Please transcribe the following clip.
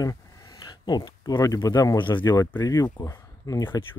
Ну, вроде бы, да, можно сделать прививку, но не хочу.